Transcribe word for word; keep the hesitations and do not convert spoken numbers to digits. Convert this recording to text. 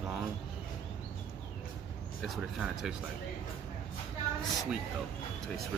Long. That's what it kinda tastes like. Sweet though. It tastes really.